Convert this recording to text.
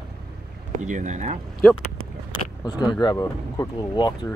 You doing that now? Yep. I'm just gonna grab a quick little walkthrough.